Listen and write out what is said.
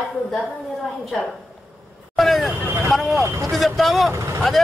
ధర్నా నిర్వహించారు. మనము బుద్ధి చెప్తాము. అదే.